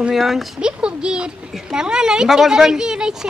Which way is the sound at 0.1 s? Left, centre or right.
Centre.